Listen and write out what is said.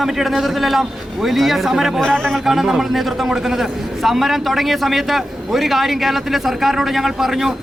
കമ്മിറ്റിയുടെ നേതൃത്വത്തിലെല്ലാം വലിയ സമര പോരാട്ടങ്ങൾക്കാണ് നമ്മൾ നേതൃത്വം കൊടുക്കുന്നത്. സമരം തുടങ്ങിയ സമയത്ത് ഒരു കാര്യം കേരളത്തിലെ സർക്കാരിനോട് ഞങ്ങൾ പറഞ്ഞു.